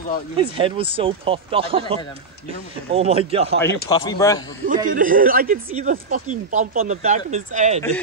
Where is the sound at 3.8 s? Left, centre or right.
Centre.